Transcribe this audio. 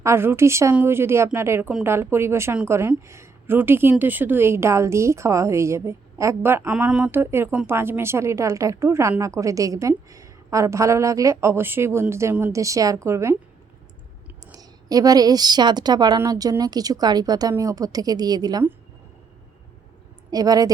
আর রুটির সঙ্গেও যদি আপনারা এরকম ডাল পরিবেশন করেন, রুটি কিন্তু শুধু এই ডাল দিয়েই খাওয়া হয়ে যাবে। একবার আমার মতো এরকম পাঁচমেশালি ডালটা একটু রান্না করে দেখবেন, আর ভালো লাগলে অবশ্যই বন্ধুদের মধ্যে শেয়ার করবেন। এবারে এর স্বাদটা বাড়ানোর জন্য কিছু কারি পাতা আমি ওপর থেকে দিয়ে দিলাম। এবারে।